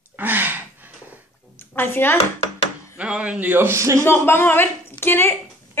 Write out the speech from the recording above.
Al final. No, Dios. No, vamos a ver quién es.